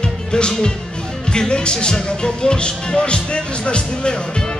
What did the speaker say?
Πες μου, τη λέξη σ' αγαπώ πώς θέλεις να σ' τη λέω;